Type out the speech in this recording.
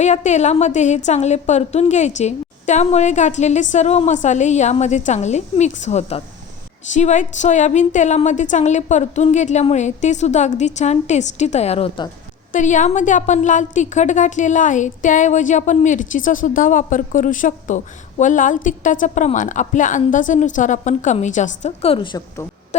या तेलामध्ये हे चांगले परतून घ्यायचे, त्यामुळे घातलेले सर्व मसाले यामध्ये चांगले मिक्स होतात. शिवाय सोयाबीन तेलामध्ये चांगले परतून घेतल्यामुळे ते सुद्धा अगदी छान टेस्टी तयार होतात. तर यामध्ये आपण लाल तिखट घातलेलं आहे, त्याऐवजी आपण मिरचीचा सुद्धा वापर करू शकतो व लाल तिखटाचं प्रमाण आपल्या अंदाजानुसार आपण कमी जास्त करू शकतो. तर